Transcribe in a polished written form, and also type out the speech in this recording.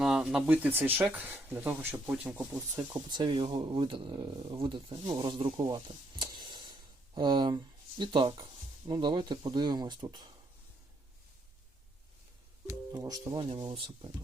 Набити цей чек для того, щоб потім купцеві його видати, ну, роздрукувати. І так, ну давайте подивимось тут налаштування велосипеду.